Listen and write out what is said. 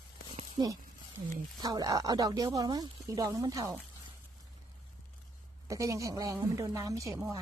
นี่ เถาแล้วเอาดอกเดียวพอแล้วมั้งอีกดอกนึงมันเถาแต่ก็ยังแข็งแรงมันโดนน้ำไม่ใช่เมื่อวาน